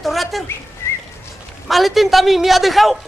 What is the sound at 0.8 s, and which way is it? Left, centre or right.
Whistling, left.